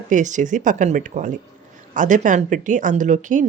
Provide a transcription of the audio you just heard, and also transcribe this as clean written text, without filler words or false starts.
Paste చేసి పక్కన పెట్టుకోవాలి. అదే ప్యాన్ పెట్టి అందులోకి